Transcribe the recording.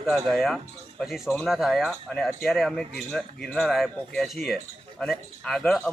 ગયા, પછી સોમનાથ આવ્યા અને અત્યારે અમે ગિરનાર આવ્યા પહોંચ્યા છીએ અને આગળ.